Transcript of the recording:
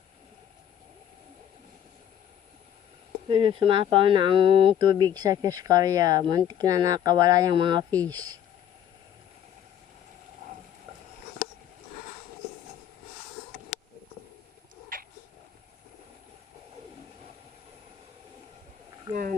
Ano, sumapaw na ang tubig sa fish carrier. Muntik na nakawala yung mga fish. Yan.